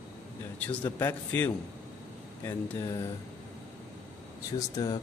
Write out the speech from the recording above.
Choose the back film and choose the